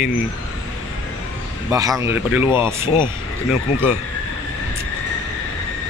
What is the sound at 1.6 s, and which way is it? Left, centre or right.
Speech, centre.